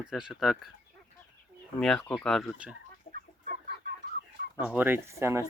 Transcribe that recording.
Це ще так, м'яко кажучи. Горить все на.